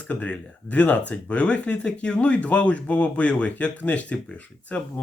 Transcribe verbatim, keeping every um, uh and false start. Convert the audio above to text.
Ескадрилля. дванадцять бойових літаків, ну і два учбово-бойових, як в книжці пишуть. Це.